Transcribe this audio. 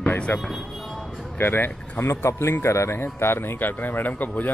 भाई साहब कर रहे हैं, हम लोग कपलिंग करा रहे हैं, तार नहीं काट रहे हैं। मैडम का भोजन।